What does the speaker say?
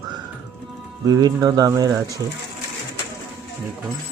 বিভিন্ন দামের আছে, দেখুন।